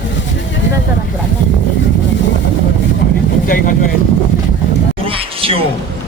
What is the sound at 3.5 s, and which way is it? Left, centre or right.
Speech, left.